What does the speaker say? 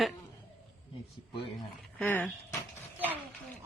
นี่คิปเปอร์เองอะ อ่า